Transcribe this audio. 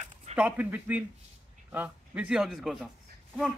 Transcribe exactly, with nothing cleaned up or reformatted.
Stop in between. Uh, we'll see how this goes on. Come on.